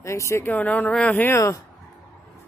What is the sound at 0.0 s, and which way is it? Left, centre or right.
Speech, left.